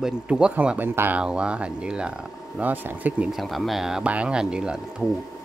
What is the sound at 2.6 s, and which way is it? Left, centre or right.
Speech, right.